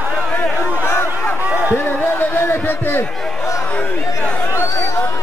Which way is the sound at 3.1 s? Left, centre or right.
Centre.